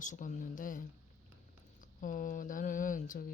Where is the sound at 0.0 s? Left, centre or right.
Left.